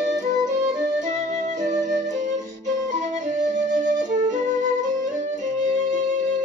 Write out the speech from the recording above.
(no speech)